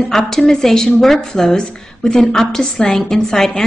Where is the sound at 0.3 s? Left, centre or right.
Centre.